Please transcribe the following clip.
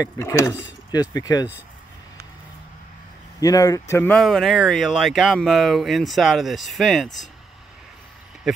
Just because, you know, to mow an area like I mow inside of this fence, if